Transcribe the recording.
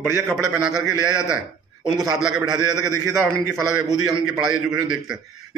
बढ़िया कपड़े पहना करके ले आया जाता है, उनको साथ ला के बिठा दिया जाता है कि देखिए साहब हम इनकी फलाह बहबूदी, हम इनकी पढ़ाई एजुकेशन देखते हैं।